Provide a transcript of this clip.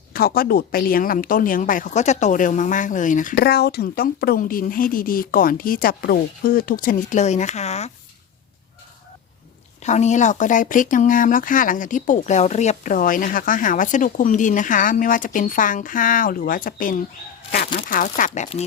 เขาก็ดูดไปเลี้ยงลำต้นเลี้ยงใบเขาก็จะโตเร็วมากๆเลยนะคะ เราถึงต้องปรุงดินให้ดีๆ ก่อนที่จะปลูกพืชทุกชนิดเลยนะคะ เท่านี้เราก็ได้พริกงามๆแล้วค่ะ หลังจากที่ปลูกแล้วเรียบร้อยนะคะ ก็หาวัสดุคลุมดินนะคะ ไม่ว่าจะเป็นฟางข้าวหรือว่าจะเป็นกาบมะพร้าวสับแบบนี้